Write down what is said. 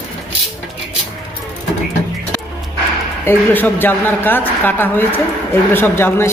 এইগুলো সব জানলার কাজ কাটা হয়েছে, এগুলো সব জানলায়।